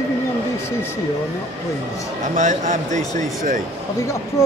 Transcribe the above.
On DCC or not, please? I'm DCC. Have you got a